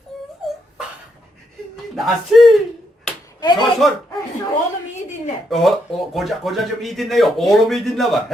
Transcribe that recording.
Nasıl? Evet. Sor sor. Oğlum iyi dinle. Kocacığım iyi dinle yok. Oğlum iyi dinle var.